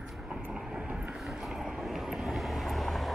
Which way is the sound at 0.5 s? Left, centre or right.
Centre.